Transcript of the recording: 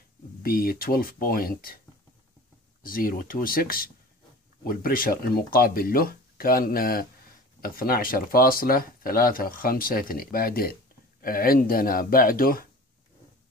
ب 12.026، وال pressure المقابل له كان 12.352. بعدين عندنا بعده.